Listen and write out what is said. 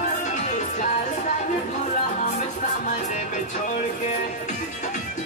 चल जाने भोला हमें सामने में छोड़ के।